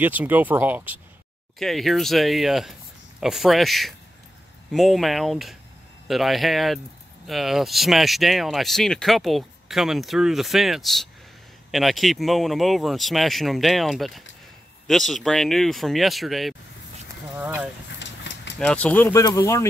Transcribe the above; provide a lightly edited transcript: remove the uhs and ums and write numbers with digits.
Get some GopherHawks. Okay, here's a fresh mole mound that I had smashed down. I've seen a couple coming through the fence, and I keep mowing them over and smashing them down, but this is brand new from yesterday. All right, now it's a little bit of a learning